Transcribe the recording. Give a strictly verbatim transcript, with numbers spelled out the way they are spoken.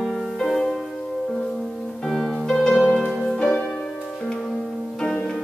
(no speech)